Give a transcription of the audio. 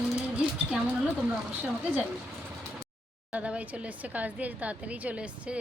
জন্মদিনের গিফট কেমন হলো তোমরা অবশ্যই আমাকে জানিও। দাদাভাই চলে এসছে কাজ দিয়ে, তাড়াতাড়ি চলে এসছে।